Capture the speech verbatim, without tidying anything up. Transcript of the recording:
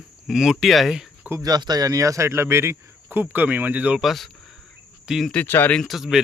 मोठी आहे, खूप जास्त आहे आणि या साईडला बेरिंग खूप कमी, म्हणजे जवळपास तीन ते चार इंचच बेरिंग.